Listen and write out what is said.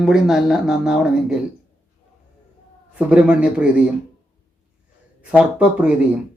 കൂടി നന്നാവണമെങ്കിൽ സുബ്രഹ്മണ്യപ്രീതിയും സർപ്പപ്രീതിയും.